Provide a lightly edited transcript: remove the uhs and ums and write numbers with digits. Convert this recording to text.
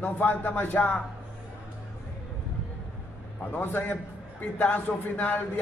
No falta mas ya. Pa nos e pitazo final di.